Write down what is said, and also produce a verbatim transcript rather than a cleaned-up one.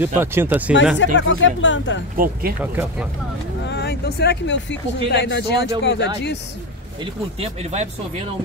Tipo a tinta assim, né? Mas isso é para qualquer planta? Qualquer, qualquer planta. Ah, então será que meu ficus não está indo adiante por causa disso? Ele com o tempo, ele vai absorvendo a umidade.